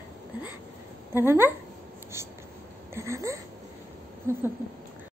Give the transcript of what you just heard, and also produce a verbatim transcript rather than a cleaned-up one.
Tara. Tara na. Shh. Tara na.